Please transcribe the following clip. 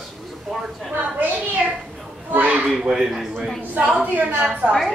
Wavy or Wavy, wavy, wavy. Salty or not salty?